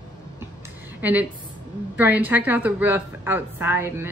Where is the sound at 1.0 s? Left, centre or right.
Centre.